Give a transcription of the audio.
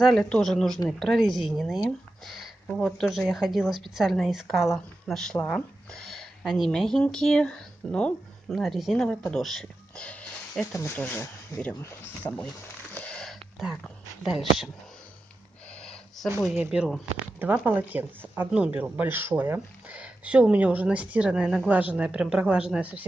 Зале тоже нужны прорезиненные. Вот тоже я ходила специально искала, нашла. Они мягенькие, но на резиновой подошве. Это мы тоже берем с собой. Так, дальше. С собой я беру два полотенца. Одно беру большое. Все у меня уже настиранное, наглаженное, прям проглаженное со всех.